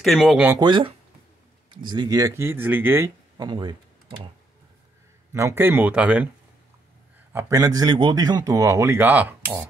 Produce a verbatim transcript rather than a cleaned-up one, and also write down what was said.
Queimou alguma coisa? Desliguei aqui, desliguei. Vamos ver. Ó. Não queimou, tá vendo? Apenas desligou o disjuntor, ó. Vou ligar, ó.